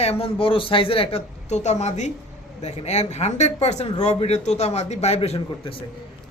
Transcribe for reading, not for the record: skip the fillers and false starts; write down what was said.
এমন বড় সাইজের একটা তোতা মাদি দেখেন, 100% র ব্রিডের তোতা মাদি ভাইব্রেশন করতেছে।